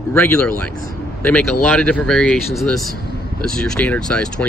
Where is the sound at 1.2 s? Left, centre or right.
Centre.